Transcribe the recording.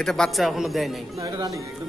এটা বাচ্চা এখনো দেয় নাই? না, এটা রানিং একদম।